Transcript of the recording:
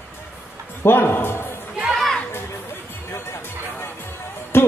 One.